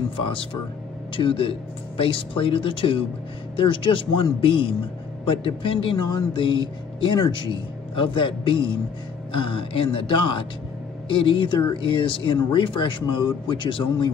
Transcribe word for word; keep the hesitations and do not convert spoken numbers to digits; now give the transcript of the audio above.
Phosphor to the faceplate of the tube. There's just one beam, but depending on the energy of that beam uh, and the dot, it either is in refresh mode, which is only